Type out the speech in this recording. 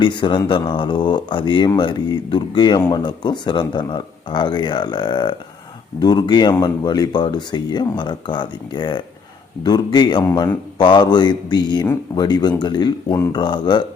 சிறந்த நாளோ அதே மாதிரி துர்க்கை அம்மனுக்கும் சிறந்த நாள். ஆகையால் துர்க்கை அம்மன் வழிபாடு செய்ய மறக்காதீங்க. துர்க்கை அம்மன் பார்வதியின் வடிவங்களில் ஒன்றாக.